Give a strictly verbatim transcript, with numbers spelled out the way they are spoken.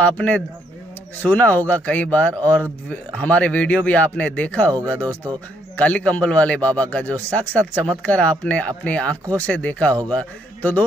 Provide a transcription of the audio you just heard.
आपने सुना होगा कई बार और हमारे वीडियो भी आपने देखा होगा दोस्तों, काली कंबल वाले बाबा का जो साक्षात चमत्कार आपने अपनी आंखों से देखा होगा। तो दोस्तों।